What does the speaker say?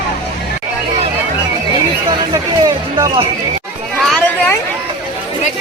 జిందాబాద్.